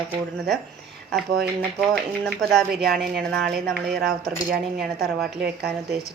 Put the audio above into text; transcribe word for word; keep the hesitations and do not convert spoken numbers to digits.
കൂടുന്നത്. അപ്പോൾ ഇന്നിപ്പോൾ ഇന്നിപ്പോൾ ഇതാ ബിരിയാണി തന്നെയാണ്. നാളെ നമ്മൾ ഈ റാവുത്തർ ബിരിയാണി തന്നെയാണ് തറവാട്ടിൽ വെക്കാൻ ഉദ്ദേശിച്ചിട്ടുള്ളത്.